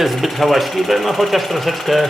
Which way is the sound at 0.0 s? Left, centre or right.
Centre.